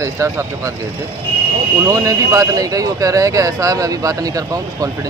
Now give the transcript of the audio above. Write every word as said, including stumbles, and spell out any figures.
Registrar साहब के पास गए थे, उन्होंने भी बात नहीं कही। वो कह रहे हैं कि ऐसा है, मैं अभी बात नहीं कर पाऊँ, कुछ कॉन्फिडेंस।